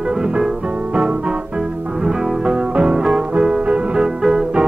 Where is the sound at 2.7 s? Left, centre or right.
Right.